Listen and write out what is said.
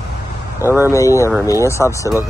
É vermelhinha, vermelhinha, sabe, você é louco.